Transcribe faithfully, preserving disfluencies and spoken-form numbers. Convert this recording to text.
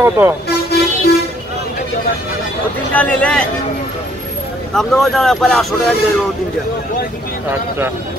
কত? তিনটা নিলে দাম দেবো একবারে আটশো টাকা দিয়ে দেবো তিনটা। আচ্ছা।